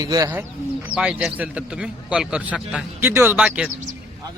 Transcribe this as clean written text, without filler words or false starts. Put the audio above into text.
गाय आहे, पाहिजे असेल तर तुम्ही कॉल करू शकता. किती दिवस बाकी आहेत?